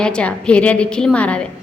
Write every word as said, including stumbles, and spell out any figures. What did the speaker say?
फेऱ्या देखील माराव्या.